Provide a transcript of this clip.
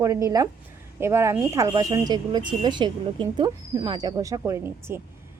করে নিলাম। এবার আমি থাল বাসন যেগুলো ছিল সেগুলো কিন্তু মাজা ঘষা করে নিচ্ছি।